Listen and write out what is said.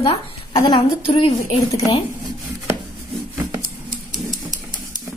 தான் அதை நான் வந்து துருவி எடுத்துக்கிறேன்.